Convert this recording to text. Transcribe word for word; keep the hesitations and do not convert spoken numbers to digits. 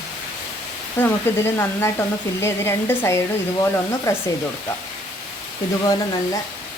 അപ്പോൾ നമുക്കിതിൽ നന്നായിട്ടൊന്ന് ഫില്ല് ചെയ്ത് രണ്ട് സൈഡും ഇതുപോലെ ഒന്ന് പ്രസ് ചെയ്ത് കൊടുക്കാം. ഇതുപോലെ നല്ല.